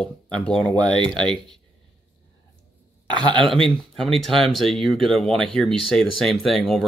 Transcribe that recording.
I'm blown away. I mean, how many times are you gonna want to hear me say the same thing over